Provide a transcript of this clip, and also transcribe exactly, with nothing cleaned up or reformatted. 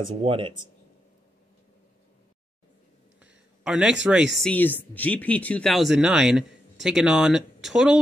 Won it. Our next race sees G P two thousand nine taking on Total